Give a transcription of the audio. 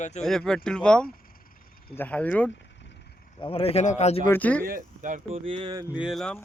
এই যে petrol pump, যে হাই রোড, আমরা এখানে কাজ করছি। দাঁড় করিয়ে নিয়ে এলাম।